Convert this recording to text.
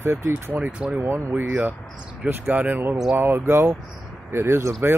50 2021. We just got in a little while ago. It is available.